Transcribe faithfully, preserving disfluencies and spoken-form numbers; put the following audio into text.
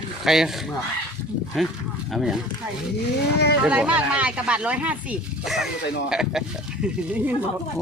ใคร ฮะเอาไปหยัง อะไรมากมายกับบาทร้อยห้าสิบ ใส่นอ